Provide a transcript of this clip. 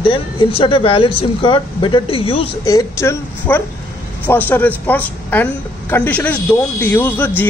Then insert a valid SIM card. Better to use Airtel for faster response, and condition is don't use the